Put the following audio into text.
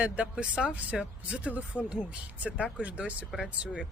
Дописався, зателефонуй. Це також досі працює.